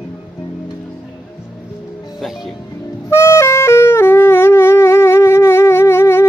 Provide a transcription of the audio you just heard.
Thank you.